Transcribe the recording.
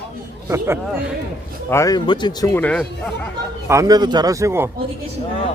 아이, 멋진 친구네. 안내도 잘하시고. 어디 계신가요?